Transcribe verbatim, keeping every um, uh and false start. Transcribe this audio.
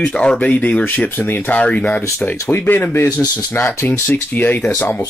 R V dealerships in the entire United States. We've been in business since nineteen sixty-eight. That's almost